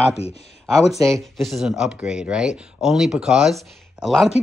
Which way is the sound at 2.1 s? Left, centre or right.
Centre.